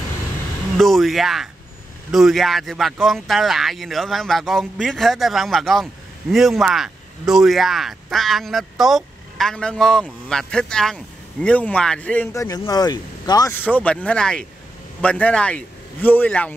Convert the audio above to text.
Đùi gà thì bà con ta lại gì nữa phải không bà con, biết hết đó phải không bà con. Nhưng mà đùi gà ta ăn nó tốt, ăn nó ngon và thích ăn. Nhưng mà riêng có những người có số bệnh thế này, vui lòng.